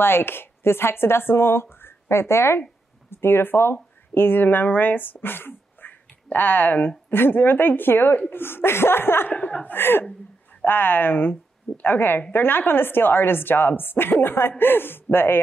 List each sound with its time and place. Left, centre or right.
0.0 s a woman's voice: left
9.3 s speech: centre
9.7 s a woman's voice: left